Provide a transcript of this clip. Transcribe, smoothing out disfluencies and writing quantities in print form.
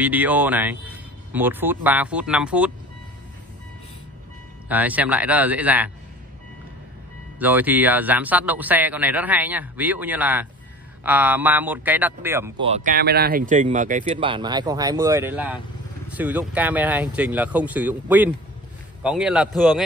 Video này, 1 phút, 3 phút, 5 phút. Đấy, xem lại rất là dễ dàng. Rồi thì giám sát đậu xe con này rất hay nhá. Ví dụ như là mà một cái đặc điểm của camera hành trình mà cái phiên bản mà 2020 đấy là sử dụng camera hành trình là không sử dụng pin. Có nghĩa là thường ấy.